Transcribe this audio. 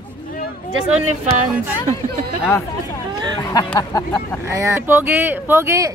Just only fans. Ah. Ayan. Pogi, Pogi.